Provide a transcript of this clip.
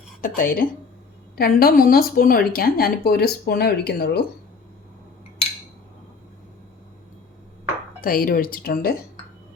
തൈര് 2-3 സ്പൂൺ ഒഴിക്കാം. ഞാനിപ്പോൾ ഒരു സ്പൂണേ ഒഴിക്കുന്നുള്ളൂ. തൈര് ഒഴിച്ചിട്ടുണ്ട്.